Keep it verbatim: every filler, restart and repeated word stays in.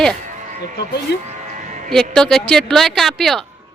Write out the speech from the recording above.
એક તો કે ચેટલોય કાપ્યો.